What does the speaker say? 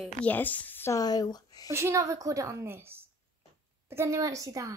Yes, so... We should not record it on this. But then they won't see that.